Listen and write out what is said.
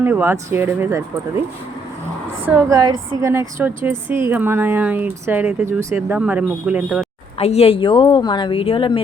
Watch చేయడమే సరిపోతుంది. So guides, ఇక నెక్స్ట్ వచ్చేసి ఇక మన ఇటు సైడ్ అయితే చూసేద్దాం మరి ముగ్గులు ఎంతవరకు. అయ్యయ్యో, మన వీడియోలో మీరు.